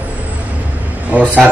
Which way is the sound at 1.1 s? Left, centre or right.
Centre.